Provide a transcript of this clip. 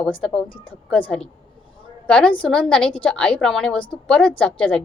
अवस्था पाहून ती थक्क झाली, कारण सुनंदाने तिच्या आईप्रमाणे वस्तू परत जागच्या जागी.